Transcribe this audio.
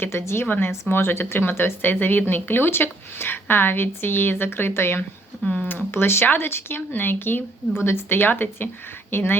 Тоді вони зможуть отримати ось цей завітний ключик від цієї закритої площадочки, на якій будуть стояти ці і на